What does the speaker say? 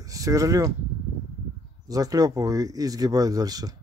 Сверлю, заклепываю и сгибаю дальше.